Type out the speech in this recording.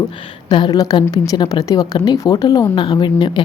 దారిలో కనిపించిన ప్రతి ఒక్కరిని ఫోటోలో ఉన్న ఆవిడని.